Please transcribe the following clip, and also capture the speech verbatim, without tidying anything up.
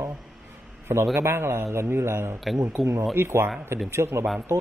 Phải nói với các bác là gần như là cái nguồn cung nó ít quá, thời điểm trước nó bán tốt.